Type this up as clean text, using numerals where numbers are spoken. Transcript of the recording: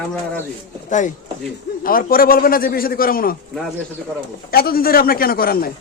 আমরা রাজি। তাই? জি। আবার পরে বলবেন না যে বিয়ে শাদী করাবো না? না, বিয়ে শাদী করাবো। এতদিন ধরে আপনার কেন করার নাই?